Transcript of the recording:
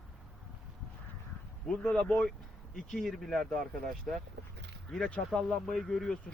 Bunda da boy 2.20'lerde arkadaşlar. Yine çatallanmayı görüyorsunuz.